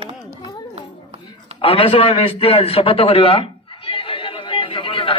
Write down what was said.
ଆମେ ସବୁ ମିଶି ଆଜି ଶପଥ କରିବା।